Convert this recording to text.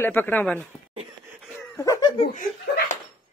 ले पकड़ा बनो।